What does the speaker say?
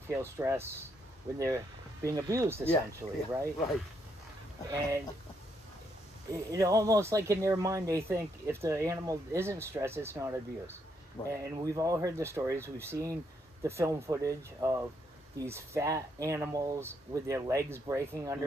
Feel stress when they're being abused, essentially, right? Right. And it almost like in their mind they think if the animal isn't stressed, it's not abuse. Right. And we've all heard the stories. We've seen the film footage of these fat animals with their legs breaking under.